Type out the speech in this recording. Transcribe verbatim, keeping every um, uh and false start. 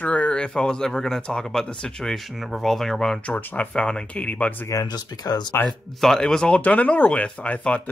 Sure if I was ever going to talk about the situation revolving around George Not Found and Katie Bugs again, just because I thought it was all done and over with. I thought that